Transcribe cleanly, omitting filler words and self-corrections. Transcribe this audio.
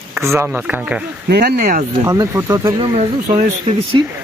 Kızı anlat kanka. Sen ne yazdın? Anlık foto atabiliyor mu yazdım. Sonra Yusuf dedi sil.